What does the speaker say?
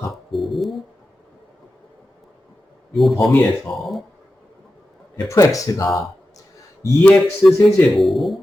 같고 요 범위에서 fx가 2x 세제곱.